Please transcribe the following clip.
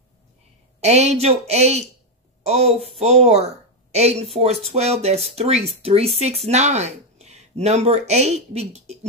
Angel 804. 8 and 4 is 12. That's 3. 3, 6, 9. Number 8.